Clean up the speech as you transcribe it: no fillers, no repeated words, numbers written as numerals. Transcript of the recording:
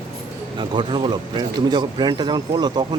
না, ঘটনা বলো। তুমি যখন প্লেনটা যখন পড়লো তখন।